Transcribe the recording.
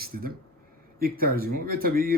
İstedim. İlk tercihim ve tabii.